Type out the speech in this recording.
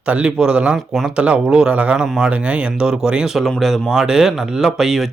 தள்ளி போகிறதெல்லாம் குணத்தில் அவ்வளோ ஒரு அழகான மாடுங்க. எந்த ஒரு குறையும் சொல்ல முடியாது. மாடு நல்லா பை.